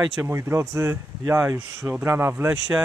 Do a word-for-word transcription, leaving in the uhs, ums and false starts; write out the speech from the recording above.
Witajcie moi drodzy, ja już od rana w lesie.